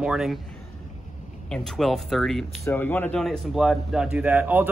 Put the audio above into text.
Morning and 12:30. So you want to donate some blood, do that. All